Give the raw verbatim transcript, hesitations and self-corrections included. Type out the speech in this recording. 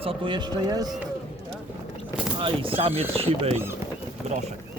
Co tu jeszcze jest? A i samiec siwy i groszek.